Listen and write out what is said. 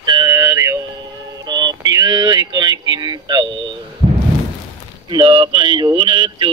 Chaư điêu lo ꞌpi ơi, ꞌcoi kin tảu. Lo ꞌcoi dú ꞌnớ ꞌchu